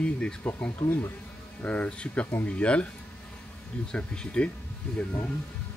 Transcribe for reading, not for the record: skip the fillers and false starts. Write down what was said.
Les Sports Quantum, super convivial, d'une simplicité également.